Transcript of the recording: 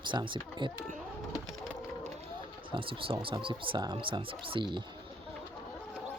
31 32 33 34.